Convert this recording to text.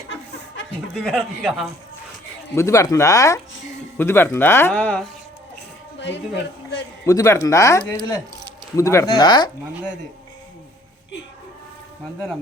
ముద్దు పెడుతుందా? ముద్దు పెడుతుందా? ముద్దు పెడుతుందా? ముద్దు పెడుతుందా? మందేదిలే. ముద్దు పెడుతుందా? మందేది, మందేనా?